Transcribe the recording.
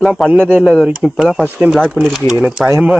பண்ணதே இல்லை இது வரைக்கும். இப்போதான் first time black பண்ணிருக்கு. எனக்கு பயமா.